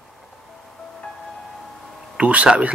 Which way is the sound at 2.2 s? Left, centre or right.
Right.